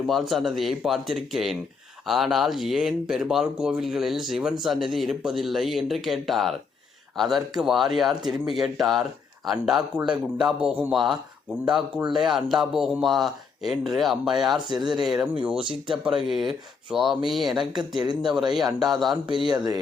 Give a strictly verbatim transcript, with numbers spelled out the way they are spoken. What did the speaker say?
பெருமாள் சன்னதியை பார்த்திருக்கிறேன். ஆனால் ஏன் பெருமாள் கோவில்களில் சிவன் சன்னதி இருப்பதில்லை என்று கேட்டார். அதற்கு வாரியார் திரும்பி கேட்டார், அண்டாக்குள்ளே குண்டா போகுமா, குண்டாக்குள்ளே அண்டா போகுமா என்று. அம்மையார் சிறிது நேரம் யோசித்த பிறகு, சுவாமி, எனக்கு தெரிந்தவரை அண்டாதான் பெரியது.